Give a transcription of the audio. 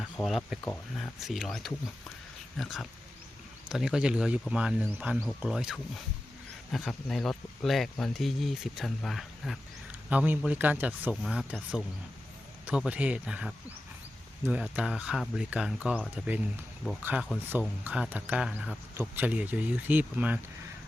ขอรับไปก่อนนะครับ 400 ถุง นะครับ ตอนนี้ก็จะเหลืออยู่ประมาณ 1,600 ถุง นะครับ ในล็อตแรกวันที่ 20 ธันวานะครับ เรามีบริการจัดส่งนะครับ จัดส่ง ทั่วประเทศนะครับ โดยอัตราค่าบริการก็จะเป็นบวกค่าขนส่งค่าตะกร้านะครับ ตกเฉลี่ยจะอยู่ที่ประมาณ